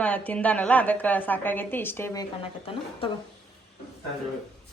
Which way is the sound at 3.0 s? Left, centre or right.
Left.